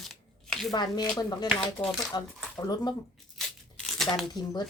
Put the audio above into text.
อยู่บ้านแม่เพิ่นบักหลายๆกอเพิ่นเอารถมา ดันทิมเบิด